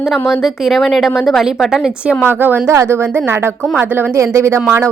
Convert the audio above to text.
நம்ம வந்து இறைவனிடம் வந்து வழிபட்டால் நிச்சயமாக வந்து அது வந்து நடக்கும். அதில் வந்து எந்த விதமான